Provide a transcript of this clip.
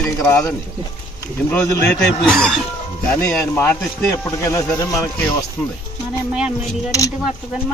ఇంకా రాదండి, ఇన్ని రోజులు లేట్ అయిపోయింది. కానీ ఆయన మాట ఇస్తే ఎప్పటికైనా సరే మనకి వస్తుంది. మన ఎమ్మెల్యే గారు ఇంటికి వస్తుందని.